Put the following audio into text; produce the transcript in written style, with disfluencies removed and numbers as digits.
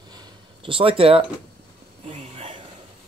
Just like that.